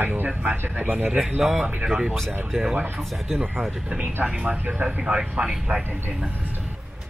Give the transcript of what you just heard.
طبعا الرحلة قريب ساعتين، ساعتين وحاجة كمان. In the meantime, immerse yourself in our expanding flight entertainment system.